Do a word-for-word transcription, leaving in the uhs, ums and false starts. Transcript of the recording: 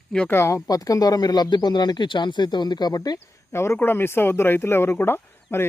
ఈ యొక్క పథకం ద్వారా మీరు లబ్ధి పొందడానికి ఛాన్స్ అయితే ఉంది. కాబట్టి ఎవరు కూడా మిస్ అవ్వద్దు రైతులు ఎవరు కూడా. మరి.